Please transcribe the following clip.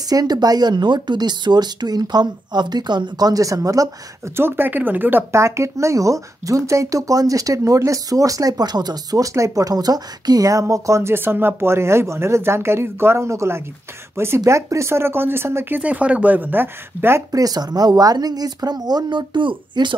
Sent by a node to the source to inform of the congestion. मतलब choke packet भनेको एउटा packet नै हो जुन चाहिँ त्यो कन्जेस्टेड नोडले सोर्सलाई पठाउँछ कि यहाँ म कन्जेसनमा परेँ है भनेर जानकारी गराउनको लागि। भनेपछि ब्याक प्रेसर र कन्जेसनमा के चाहिँ फरक भयो भन्दा back प्रेसरमा warning is from one node to its।